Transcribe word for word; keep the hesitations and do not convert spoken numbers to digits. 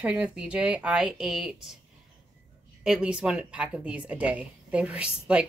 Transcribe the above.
Pregnant with B J, I ate at least one pack of these a day. They were like